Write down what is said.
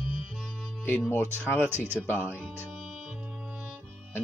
In mortality to bide. And